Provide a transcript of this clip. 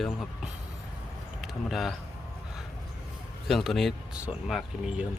เยิ้มครับ ธรรมดา เครื่องตัวนี้ส่วนมากจะมีเยิ้ม